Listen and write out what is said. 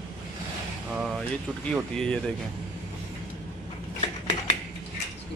हाँ, ये चुटकी होती है, ये देखें।